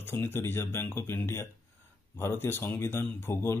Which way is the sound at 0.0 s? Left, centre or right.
Left.